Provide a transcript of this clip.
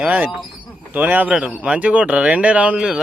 ఏమైంది Tony operator మంచిగా కొట్టరా, రెండే రౌండ్లు.